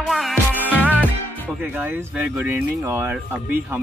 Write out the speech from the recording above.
Okay guys, very good evening. और अभी हम